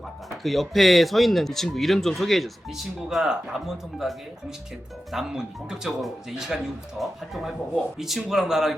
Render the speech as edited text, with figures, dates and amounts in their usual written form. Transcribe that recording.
맞다. 그 옆에 서 있는 이 친구 이름 좀 소개해 주세요. 이 친구가 남문통닭의 공식 캐릭터 남문이 본격적으로 이제 이 시간 이후부터 활동할 거고, 이 친구랑 나랑.